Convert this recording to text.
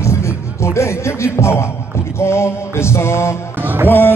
To them he gave him power to become the son. One.